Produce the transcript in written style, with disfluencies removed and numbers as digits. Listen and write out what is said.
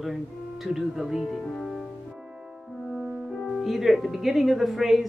Learn to do the leading. Either at the beginning of the phrase.